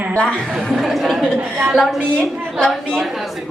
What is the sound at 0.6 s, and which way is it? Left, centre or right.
Speech, centre.